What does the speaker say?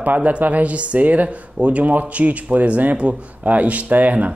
Através de cera ou de uma otite, por exemplo, externa.